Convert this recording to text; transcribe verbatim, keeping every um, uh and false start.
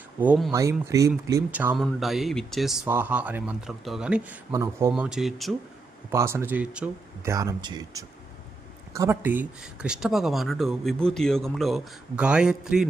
ఓం ఐం హ్రీం క్లీం చాముండాయై విచ్చే స్వాహ అనే మంత్రంతో కానీ మనం హోమం చేయొచ్చు, ఉపాసన చేయొచ్చు, ధ్యానం చేయొచ్చు. కాబట్టి కృష్ణ భగవానుడు విభూతి యోగంలో గాయత్రి.